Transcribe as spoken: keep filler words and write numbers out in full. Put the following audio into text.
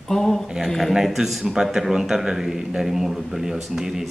Oh, Ya, karena itu sempat terlontar dari dari mulut beliau sendiri.